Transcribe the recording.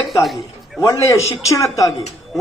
ಒಳ್ಳೆಯ ಶಿಕ್ಷಣಕ್ಕಾಗಿ.